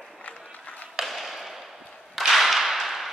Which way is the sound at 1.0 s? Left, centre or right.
Centre.